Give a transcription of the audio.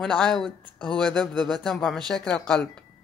ونعاود، هو ذبذبة تنبع من شاكرا القلب.